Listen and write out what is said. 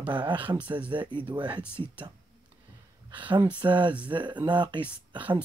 4، 5 زائد 1 6، 5 ناقص 5.